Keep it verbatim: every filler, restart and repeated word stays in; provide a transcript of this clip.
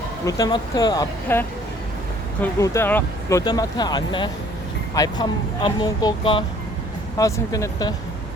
롯데마트 앞에 그 롯데 롯데마트 안에 알파아무고가 생겨냈대.